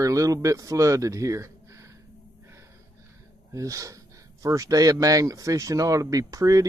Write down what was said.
A little bit flooded here. This first day of magnet fishing ought to be pretty